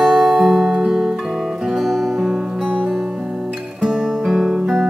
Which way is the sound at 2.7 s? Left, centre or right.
Right.